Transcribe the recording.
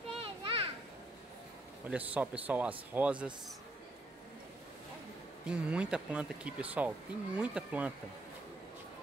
Olha só, pessoal, as rosas. Tem muita planta aqui, pessoal. Tem muita planta.